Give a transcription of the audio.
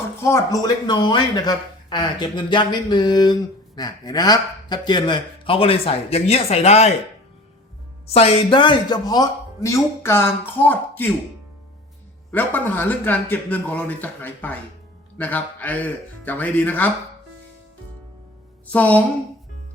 คอดรูเล็กน้อยนะครับเก็บเงินยากนิดนึงนะเห็นนะครับชัดเจนเลยเขาก็เลยใส่อย่างเงี้ยใส่ได้ ใส่ได้เฉพาะนิ้วกลางคอดกิ่ว แล้วปัญหาเรื่องการเก็บเงินของเราเนี่ยจะหายไป นะครับเออจำให้ดีนะครับ สอง